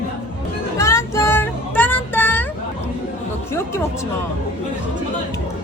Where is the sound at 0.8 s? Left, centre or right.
Centre.